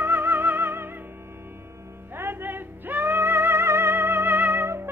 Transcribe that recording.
And there's just